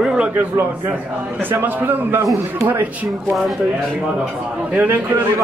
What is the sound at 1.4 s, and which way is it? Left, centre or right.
A man's voice, right.